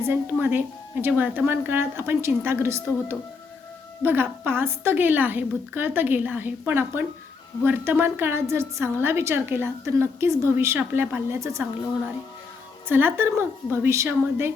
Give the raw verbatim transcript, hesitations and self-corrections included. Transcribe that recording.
प्रेझेंटमध्ये म्हणजे वर्तमान काळात आपण चिंताग्रस्त होतो. बघा, पास्ट तर गेला आहे, भूतकाळ तर गेला आहे, पण आपण वर्तमान काळात जर चांगला विचार केला तर नक्कीच भविष्य आपल्या पाल्याचं चांगलं होणार आहे. चला तर मग भविष्यामध्ये.